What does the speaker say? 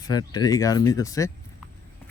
Factory garments আছে।